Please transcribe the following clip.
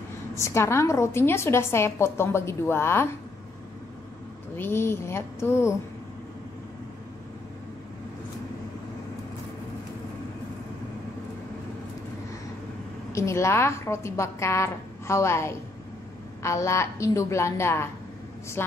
Sekarang rotinya sudah saya potong bagi dua. Wih, lihat tuh. Inilah roti bakar Hawaii ala Indo Belanda.